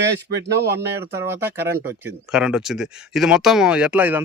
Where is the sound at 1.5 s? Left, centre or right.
Centre.